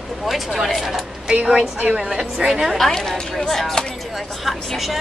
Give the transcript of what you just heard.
The boy toy. Do you want to start up? Are you going to do my lips right now? I'm going to do your lips. We're going to do like a hot fuchsia.